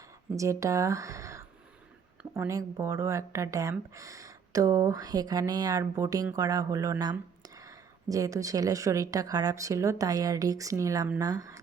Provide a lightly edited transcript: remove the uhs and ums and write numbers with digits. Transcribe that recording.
যেটা অনেক বড় একটা ড্যাম। তো এখানে আর বোটিং করা হলো না, যেহেতু ছেলের শরীরটা খারাপ ছিল তাই আর রিস্ক নিলাম না।